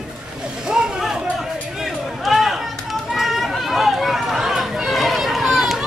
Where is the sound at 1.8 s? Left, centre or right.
Centre.